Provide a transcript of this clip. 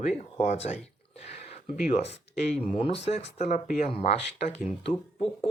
হওয়া যায়। ভিউয়ার্স, এই মনোসেক্স তেলাপিয়া মাছটা কিন্তু পুকুর।